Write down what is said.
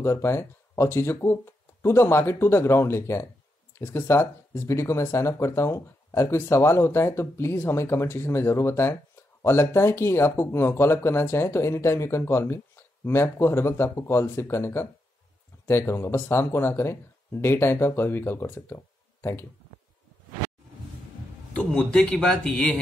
कर पाएँ और चीज़ों को to the market, to the ground लेके आएँ। इसके साथ इस वीडियो को मैं साइन अप करता हूँ। अगर कोई सवाल होता है तो प्लीज़ हमें कमेंट सेक्शन में ज़रूर बताएं, और लगता है कि आपको कॉल अप करना चाहें तो any time you can call me, मैं आपको हर वक्त आपको कॉल रिसीव करने का तय करूँगा। बस शाम को ना करें, डे टाइम पे आप कभी भी कॉल कर सकते हो। Thank you. तो मुद्दे की बात ये है।